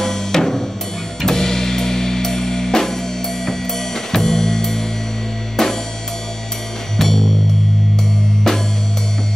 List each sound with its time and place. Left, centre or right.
0.0 s music: centre
7.0 s music: centre
8.5 s music: centre